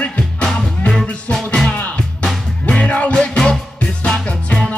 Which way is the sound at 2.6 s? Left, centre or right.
Left.